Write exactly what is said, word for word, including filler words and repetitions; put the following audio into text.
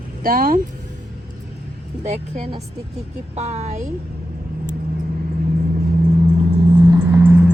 দেখেন আজকে কি কি পাই।